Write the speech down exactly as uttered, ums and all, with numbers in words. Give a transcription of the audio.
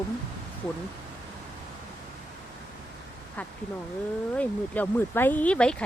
ฝน ผัดพี่น้องเอ้ยมืดแล้วมืดไว้ไว้ค่ะ